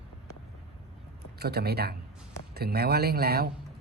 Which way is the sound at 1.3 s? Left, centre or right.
Right.